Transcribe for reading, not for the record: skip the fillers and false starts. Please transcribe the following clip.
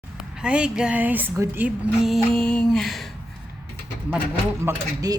Hi guys, good evening. Mag di.